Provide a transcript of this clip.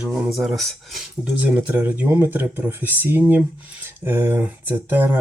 Вам зараз дозиметри, радіометри професійні. Це Terra.